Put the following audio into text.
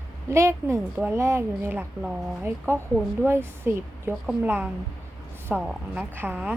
เลข 1 ตัวแรกอยู่ในหลักร้อย ก็คูณด้วย 10 ยกกำลัง 2 นะคะ